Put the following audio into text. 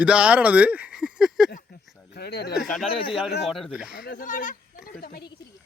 ഇതാരാണത്? കണ്ണാടി വെച്ച് ഞാൻ ഒരു ഫോട്ടോ എടുത്തില്ല.